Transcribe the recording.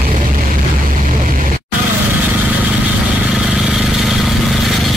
(no speech)